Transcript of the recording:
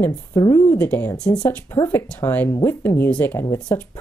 Them through the dance in such perfect time with the music and with such